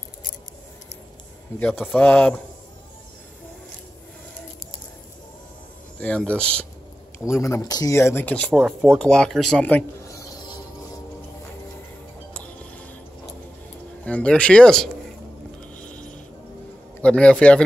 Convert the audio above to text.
You got the fob and this aluminum key. I think it's for a fork lock or something. And there she is. Let me know if you have any.